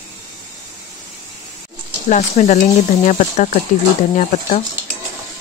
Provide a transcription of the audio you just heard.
Last में डालेंगे धनिया पत्ता, कटी हुई धनिया पत्ता।